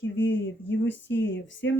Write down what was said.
Хивеев, Иевусеев, всем.